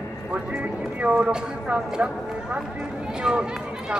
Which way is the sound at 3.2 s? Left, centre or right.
Centre.